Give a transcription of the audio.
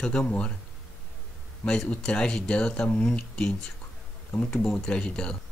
A Gamora. Mas o traje dela tá muito idêntico. É muito bom o traje dela.